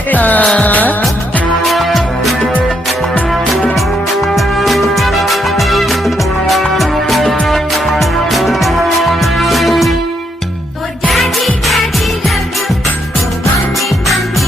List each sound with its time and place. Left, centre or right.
0.1 s music: left
1.6 s music: centre
3.8 s music: centre
11.1 s music: centre